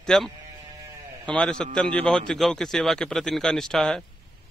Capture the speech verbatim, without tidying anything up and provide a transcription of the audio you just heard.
सत्यम, हमारे सत्यम जी बहुत गौ की सेवा के प्रति इनका निष्ठा है।